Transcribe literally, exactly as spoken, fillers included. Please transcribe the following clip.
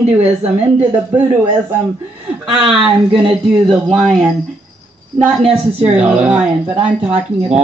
Hinduism, into the Buddhism. I'm going to do the lion. Not necessarily the lion, but I'm talking about.